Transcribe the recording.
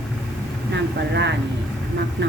น้ำปลาร้านี่มักน้